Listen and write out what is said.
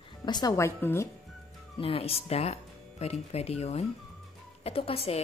Basta white meat na isda, pwedeng-pwede yon. Ito kasi,